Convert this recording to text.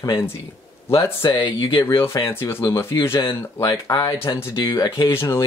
Command Z. Let's say you get real fancy with LumaFusion, like I tend to do occasionally.